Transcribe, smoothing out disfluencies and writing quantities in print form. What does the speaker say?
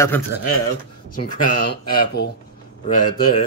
Happen to have some Crown Apple right there.